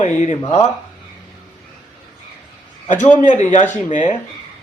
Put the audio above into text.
ရေးတွေမှာအကျိုးမြတ်တွေရရှိမယ်။